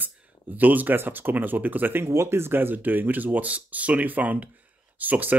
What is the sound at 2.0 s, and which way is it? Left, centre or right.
Speech, right.